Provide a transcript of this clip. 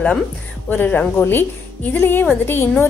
ஒரு ரங்கோலி. இதுலேயே வந்துட்டு இன்னொரு